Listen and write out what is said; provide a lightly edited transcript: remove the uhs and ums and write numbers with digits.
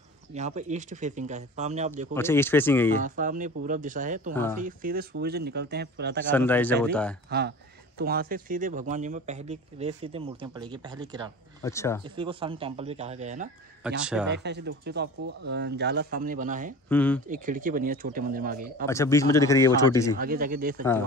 यहाँ पे east facing का है, सामने आप देखो। अच्छा, ईस्ट फेसिंग है ये। हाँ, सामने पूरब दिशा है, तो वहाँ से सीधे सूरज निकलते हैं प्रातः काल सनराइज जब होता है। हाँ, तो वहाँ से सीधे भगवान जी में पहली रेस सीधे मूर्तियाँ पड़ेगी, पहली किरण। अच्छा। इसी को सन टेम्पल भी कहा गया है ना। अच्छा। बैक साइड से देखोगे तो आपको जाला सामने बना है, एक खिड़की बनी है छोटे मंदिर में आगे। अच्छा, बीच में जो दिख रही है वो छोटी सी, आगे जाके देख सकते हो।